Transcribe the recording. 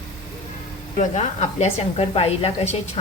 बघा आपल्या शंकरपाळीला कसे छान.